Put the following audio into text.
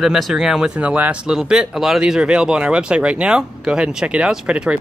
Messing around with in the last little bit. A lot of these are available on our website right now. Go ahead and check it out. It's Predatory.